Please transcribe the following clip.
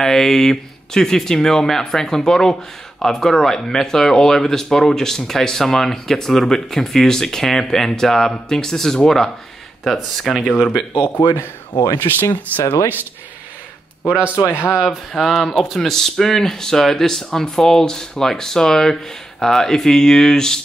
A 250ml Mount Franklin bottle. I've got to write Metho all over this bottle just in case someone gets a little bit confused at camp and thinks this is water. That's going to get a little bit awkward or interesting, to say the least. What else do I have? Optimus spoon. So this unfolds like so. If you use